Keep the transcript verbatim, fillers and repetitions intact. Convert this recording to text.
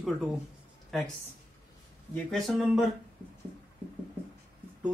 Equal to x. ये question number.